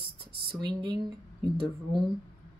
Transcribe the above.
Swinging in the room.